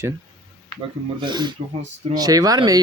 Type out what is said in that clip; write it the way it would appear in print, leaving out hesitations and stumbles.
Bakın burada mikrofon susturma Şey var mı?